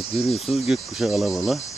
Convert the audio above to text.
Görüyorsunuz gökkuşağı alabalı.